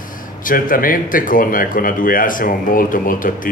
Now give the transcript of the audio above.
Certamente con A2A siamo molto molto attivi.